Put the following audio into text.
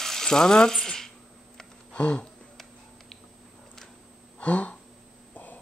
Zahnarzt.